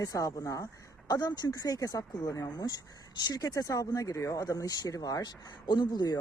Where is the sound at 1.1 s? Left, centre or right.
Left.